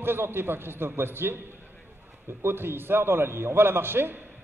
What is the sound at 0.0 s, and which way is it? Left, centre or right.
A man's voice, right.